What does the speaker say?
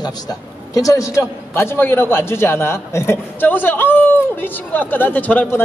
갑시다. 괜찮으시죠? 마지막이라고 안 주지 않아. 자, 오세요. 아우, 우리 친구 아까 나한테 절할 뻔.